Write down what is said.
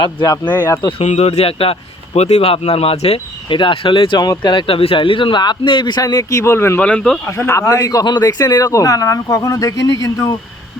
যে আপনি এত সুন্দর যে একটা প্রতিভা আপনার মাঝে, এটা আসলে চমৎকার একটা বিষয়। লিটন ভাই, আপনি এই বিষয় নিয়ে কি বলবেন বলেন তো? আপনি কি কখনো দেখছেন এরকম? না না, আমি কখনো দেখিনি, কিন্তু।